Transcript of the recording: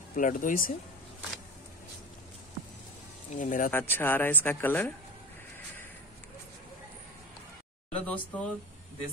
पलट दो इसे। ये मेरा अच्छा आ रहा है इसका कलर। हेलो दोस्तों,